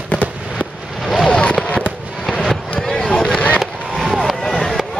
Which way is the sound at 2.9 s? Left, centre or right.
Left.